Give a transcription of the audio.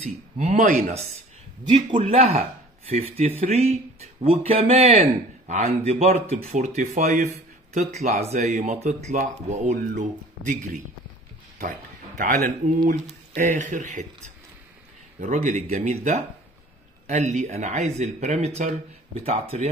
Minus دي كلها 53، وكمان عندي part ب 45، تطلع زي ما تطلع، وأقول له degree. طيب، تعال نقول آخر حتة. الراجل الجميل ده قال لي أنا عايز ال perimeter بتاع.